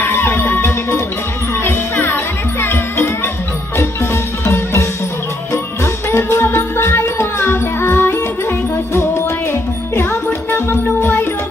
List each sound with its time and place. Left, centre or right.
0.0 s music: left
6.0 s music: left
11.0 s music: left